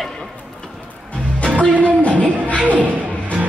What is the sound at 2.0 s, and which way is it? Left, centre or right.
Music, left.